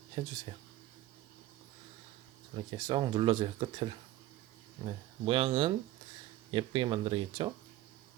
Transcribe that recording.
해주세요. 이렇게 쏙 눌러줘요, 끝을. 네, 모양은 예쁘게 만들어야겠죠?